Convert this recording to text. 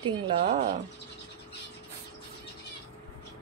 ங்களா?